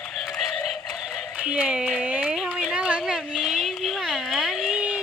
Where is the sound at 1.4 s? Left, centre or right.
Right.